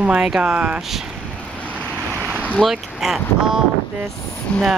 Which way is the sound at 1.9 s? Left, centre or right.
Right.